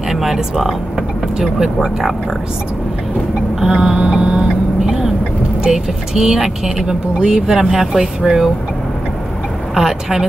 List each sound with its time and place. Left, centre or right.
0.1 s speech: centre
3.6 s a sound: centre
4.0 s vehicle: right
5.6 s speech: centre
9.8 s speech: centre